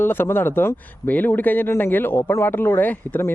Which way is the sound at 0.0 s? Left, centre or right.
Left.